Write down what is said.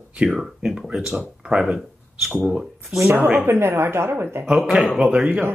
here. It's a private school. We know Open Meadow. Our daughter went there. Okay, well, there you go.